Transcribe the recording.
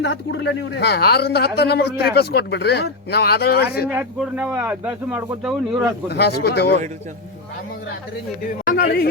10 ಕೊಡ್ರಲ್ಲ ನೀವು. ಹಾ, 6ರಿಂದ 10 ನಮಗ್ ತ್ರೀ ಪೇಸ್ ಕೊಟ್ಬಿಡ್ರಿ, ನಾವು ಆದಾಯ 6ರಿಂದ 10 ಕೊಡ್ರಿ, ನಾವು ಅಭ್ಯಾಸ ಮಾಡ್ಕೋತೇವು, ನೀರು ಹಾಸ್ಕೋತೇವು. ಹಾಸ್ಕೋತೇವು. ಹಂಗಲ್ರಿ.